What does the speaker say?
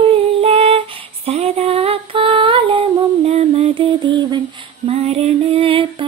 சதா காலமும் நமது தேவன் மரண.